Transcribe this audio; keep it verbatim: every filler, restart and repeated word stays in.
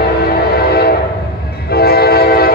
(no speech)